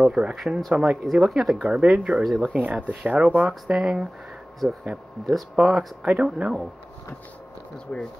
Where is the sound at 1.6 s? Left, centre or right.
Centre.